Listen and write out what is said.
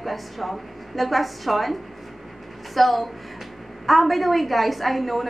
Question. So, by the way guys, I know.